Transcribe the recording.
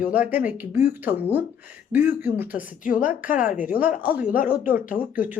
Diyorlar. Demek ki büyük tavuğun büyük yumurtası diyorlar. Karar veriyorlar. Alıyorlar o dört tavuk götürüyorlar.